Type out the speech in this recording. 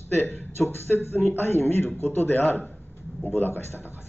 て直接に相見ることである。小高久隆。